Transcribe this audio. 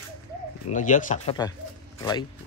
Nó vớt sạch hết rồi. Lấy.